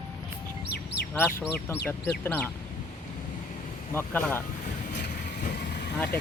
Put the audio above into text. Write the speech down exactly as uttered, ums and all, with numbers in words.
రాష్ట్ర ప్రభుత్వం పెద్ద ఎత్తున మొక్కల నాటే.